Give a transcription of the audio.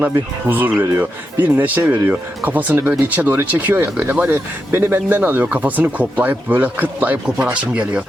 Bir huzur veriyor. Bir neşe veriyor. Kafasını böyle içe doğru çekiyor ya, böyle var ya, beni benden alıyor. Kafasını koplayıp böyle kıtlayıp koparasım geliyor.